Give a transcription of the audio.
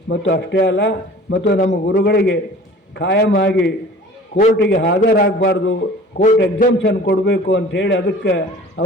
ಮತ್ತು ಅಷ್ಟೇ ಅಲ್ಲ, ಮತ್ತು ನಮ್ಮ ಗುರುಗಳಿಗೆ ಖಾಯಮಾಗಿ ಕೋರ್ಟಿಗೆ ಹಾಜರಾಗಬಾರ್ದು, ಕೋರ್ಟ್ ಎಕ್ಸಾಮ್ಷನ್ ಕೊಡಬೇಕು ಅಂಥೇಳಿ ಅದಕ್ಕೆ.